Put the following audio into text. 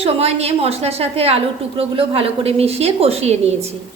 সময় নিয়ে মশলার সাথে আলুর টুকরোগুলো ভালো করে মিশিয়ে কষিয়ে নিয়েছি।